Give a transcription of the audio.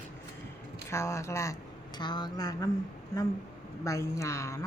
ขาวอากลาก ขาวอากลากนำใบหญ้าเนาะ